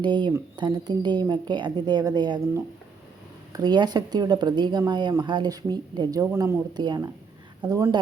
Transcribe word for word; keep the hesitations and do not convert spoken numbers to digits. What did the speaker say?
ധനത്തിന്റെയുമൊക്കെ അധിദേവതയാകുന്നു. ക്രിയാശക്തിയുടെ പ്രതീകമായ മഹാലക്ഷ്മി രജോ ഗുണമൂർത്തിയാണ്. അതുകൊണ്ടായിരിക്കാം.